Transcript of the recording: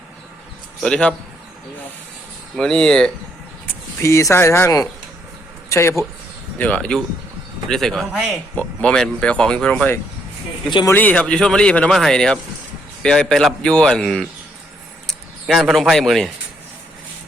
สวัสดีครับ มื้อนี้ พี่ชายทาง ชัยภูมิเดี๋ยวก่อนอยู่ เรียกก่อน บ่แม่นไปเอาของอยู่พนมไพร อยู่ชลบุรีครับอยู่ชลบุรีพนมไพรนี่ครับ ไปรับอยู่อัน งานพนมไพรมื้อนี้